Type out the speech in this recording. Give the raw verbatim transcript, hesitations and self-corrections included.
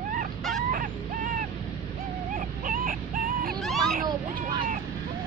Như bằng nổ của chú anh.